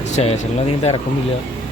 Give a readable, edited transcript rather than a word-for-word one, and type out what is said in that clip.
സ്റ്റേഷനിലധികം തിരക്കൊന്നുമില്ല.